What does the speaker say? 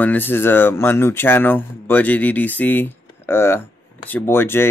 And this is my new channel, Budget EDC. It's your boy Jay.